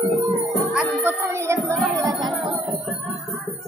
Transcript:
आज।